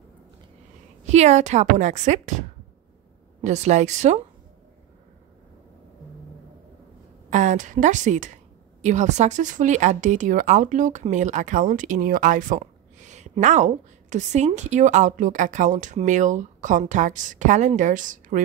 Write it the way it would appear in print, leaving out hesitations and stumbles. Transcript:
Here tap on accept, just like so. And that's it. You have successfully added your Outlook Mail account in your iPhone. Now, to sync your Outlook account mail, contacts, calendars,